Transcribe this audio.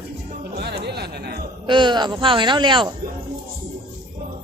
เพิ่นมาแล้วนี่ล่ะนั่นน่ะ เออเอาบักพร้าวให้เราแล้ว